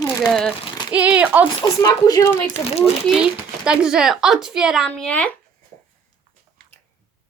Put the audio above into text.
Mówię. I od O smaku zielonej cebulki. Także otwieram je.